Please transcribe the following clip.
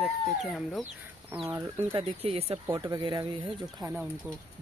रखते थे हम लोग। और उनका देखिए ये सब पॉट वगैरह भी है जो खाना उनको।